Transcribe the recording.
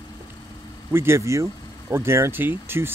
We give you or guarantee 2